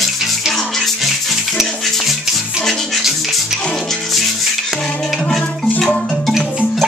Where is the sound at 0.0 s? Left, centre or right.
Centre.